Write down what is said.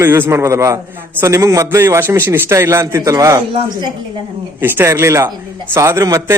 Use ಮಾಡ್ಬೋದಲ್ವಾ? So ನಿಮಗ್ ಮೊದ್ಲು ಈ ವಾಷಿಂಗ್ ಮಿಷಿನ್ ಇಷ್ಟ ಇಲ್ಲ ಅಂತಿತ್ತಲ್ವಾ? ಇಷ್ಟ ಇರ್ಲಿಲ್ಲ ನನಗೆ. ಇಷ್ಟ ಇರ್ಲಿಲ್ಲ. ಸೊ ಆದ್ರೂ ಮತ್ತೆ.